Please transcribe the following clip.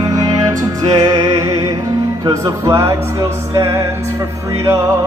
Here today, 'cause the flag still stands for freedom.